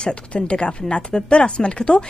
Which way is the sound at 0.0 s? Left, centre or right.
Left.